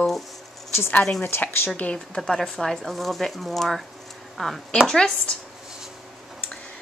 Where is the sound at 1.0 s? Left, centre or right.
Centre.